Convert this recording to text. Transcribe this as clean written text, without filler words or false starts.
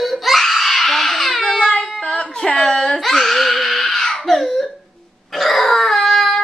Welcome to the life of Cassie.